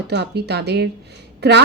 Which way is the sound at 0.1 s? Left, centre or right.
Right.